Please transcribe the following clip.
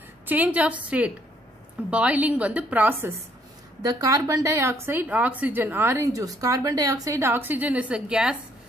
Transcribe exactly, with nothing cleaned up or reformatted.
Change of state, boiling வந்து process. The carbon dioxide, oxygen, orange juice. Carbon dioxide, oxygen is a gas.